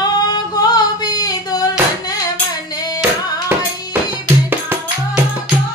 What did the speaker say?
गोपी दुल्हन बन आई बहना।